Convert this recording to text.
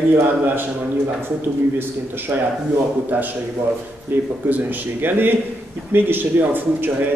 Megnyilvánulásában nyilván fotóművészként a saját műalkotásaival lép a közönség elé. Itt mégis egy olyan furcsa helyzet,